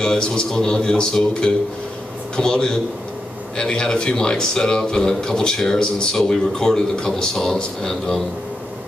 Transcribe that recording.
Guys, what's going on? Yes, okay. Come on in. And he had a few mics set up and a couple chairs, and so we recorded a couple songs, and